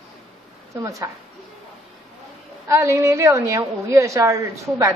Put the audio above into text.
这么惨。2006年5月12日出版。